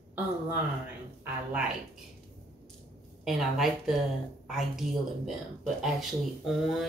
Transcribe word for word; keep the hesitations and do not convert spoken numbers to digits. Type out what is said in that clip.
Online, I like, and I like the ideal of them, but actually on.